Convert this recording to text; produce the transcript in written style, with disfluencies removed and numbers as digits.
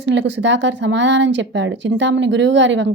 ప్రశ్నలకు సుధాకర్ సమాధానం చెప్పాడు. చింతామణి గురువుగారి వంక.